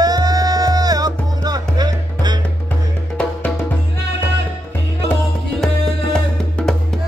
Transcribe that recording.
Hakuna.